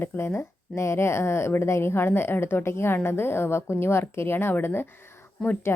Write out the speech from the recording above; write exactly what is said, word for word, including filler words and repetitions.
അടുക്കളയിൽ നിന്ന് നേരെ ഇവിടെ ഡൈനിങ് ഹാളിൽ നിന്ന് ഇടത്തോട്ടേക്ക് കാണുന്നത് കുഞ്ഞു വർക്ക് ഏരിയയാണ്. അവിടെ നിന്ന് മുറ്റം.